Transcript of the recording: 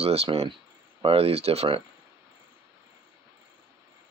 Does this mean? Why are these different?